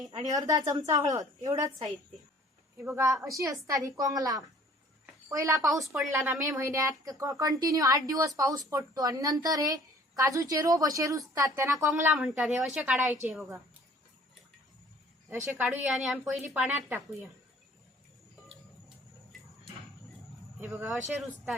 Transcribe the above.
आणि अर्धा चमचा हळद, एवढंच साहित्य. हे बघा, अशी असतात ही कोंगला. पहिला पाऊस पडला ना मे महिन्यात, कंटिन्यू 8 दिवस पाऊस पडतो आणि नंतर हे काजूचे रोप असे रुजतात, त्यांना कोंगला म्हणतात. हे असे काढायचे, हे बघा, असे काढूया आणि आम्ही पहिली पाण्यात टाकूया. हे बघा, असे रुजतात.